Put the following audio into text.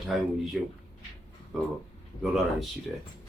ထိုင်းဝန်ကြီးချုပ်ဟိုပြောလာတာရှိတယ်။